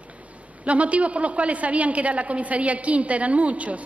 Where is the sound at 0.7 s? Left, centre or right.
Right.